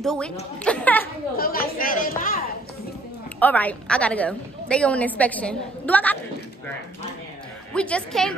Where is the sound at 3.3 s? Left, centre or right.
Centre.